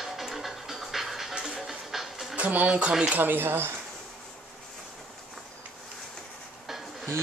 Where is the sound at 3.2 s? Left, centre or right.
Right.